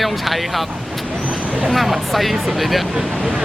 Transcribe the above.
ต้องใช้ครับ น่าหมั่นไส้ที่สุดเลยเนี่ย